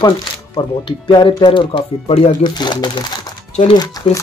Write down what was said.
और बहुत ही प्यारे प्यारे और काफ़ी बढ़िया गिफ्ट मेरे लिए। चलिए फिर से।